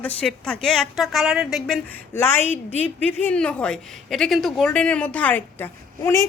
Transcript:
Shade থাকে, একটা কালারের দেখবেন লাইট ডিপ বিভিন্ন হয়। এটা কিন্তু গোল্ডেনের মধ্যে আরেকটা অনেক।